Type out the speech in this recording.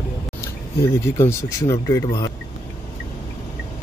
ये देखिए construction update बाहर।